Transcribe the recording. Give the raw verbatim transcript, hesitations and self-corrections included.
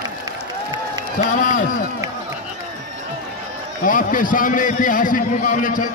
शाबाश, आपके सामने ऐतिहासिक मुकाबले चल।